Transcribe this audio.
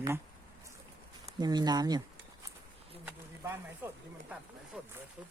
นะ ยังมีน้ำอยู่ ดูที่บ้านไม้สนที่มันตัดไม้สนไว้ปุ๊บ